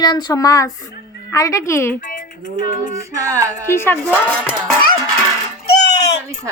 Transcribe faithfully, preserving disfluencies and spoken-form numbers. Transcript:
সমাজ। আর এটা কি কি শাক গো?